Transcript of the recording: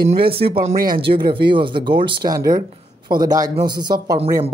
Invasive pulmonary angiography was the gold standard for the diagnosis of pulmonary.